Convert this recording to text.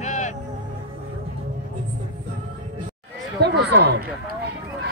Favorite song.